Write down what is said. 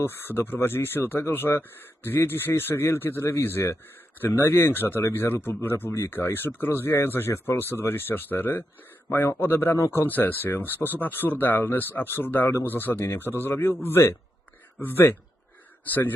Doprowadziliście do tego, że dwie dzisiejsze wielkie telewizje, w tym największa telewizja Republika i szybko rozwijająca się w Polsce 24, mają odebraną koncesję w sposób absurdalny, z absurdalnym uzasadnieniem. Kto to zrobił? Wy. Wy. Sędziowie.